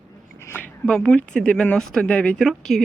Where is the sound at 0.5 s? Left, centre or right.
Left.